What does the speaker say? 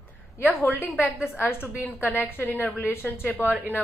You're holding back this urge to be in connection, in a relationship or in a